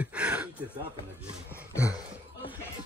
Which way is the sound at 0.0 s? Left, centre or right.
Centre.